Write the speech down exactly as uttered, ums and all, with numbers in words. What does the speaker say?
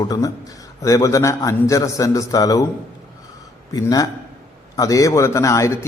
നിന്ന് അതേപോലെ തന്നെ അഞ്ചര സെൻറ്റ് സ്ഥലവും പിന്നെ അതേപോലെ തന്നെ ആയിരത്തി.